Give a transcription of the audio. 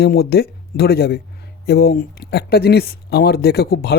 মধ্যে ধরে যাবে। এবং একটা জিনিস আমার দেখে খুব ভালো।